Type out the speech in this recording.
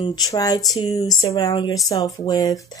Try to surround yourself with